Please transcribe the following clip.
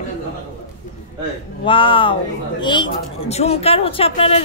Wow, এই ঝুমকার হচ্ছে আপনারা।